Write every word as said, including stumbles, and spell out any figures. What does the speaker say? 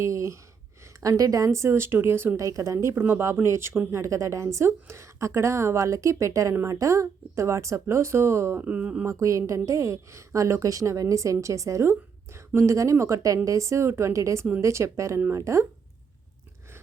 అంటే dance studios ఉంటాయి కదండి, ఇప్పుడు మా బాబు నేర్చుకుంటున్నాడు కదా డ్యాన్స్, అక్కడ వాళ్ళకి పెట్టారనమాట వాట్సాప్లో. సో మాకు ఏంటంటే ఆ లొకేషన్ అవన్నీ సెండ్ చేశారు. ముందుగానే ఒక ten days twenty days ముందే చెప్పారనమాట.